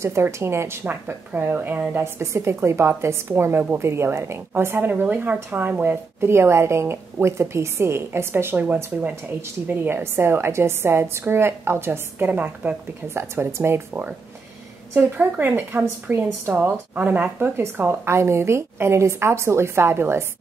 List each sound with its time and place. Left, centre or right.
0.0 s a woman's voice: right
2.1 s a woman's voice: right
6.3 s a woman's voice: right
13.1 s a woman's voice: right
15.0 s a woman's voice: right
16.9 s a woman's voice: right